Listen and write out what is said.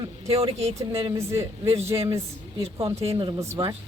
Teorik eğitimlerimizi vereceğimiz bir konteynerımız var.